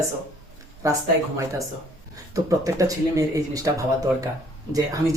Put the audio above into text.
রাস্তায় ঘুমাইতেছো। তো প্রত্যেকটা ছেলে মেয়ের এই জিনিসটা ভাবা দরকার যে আমি।